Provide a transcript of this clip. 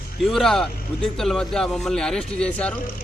తీవ్ర ఉద్రిక్తల మధ్య మమ్మల్ని అరెస్టు చేశారు.